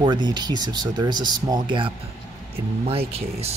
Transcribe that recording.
For the adhesive, so there is a small gap in my case.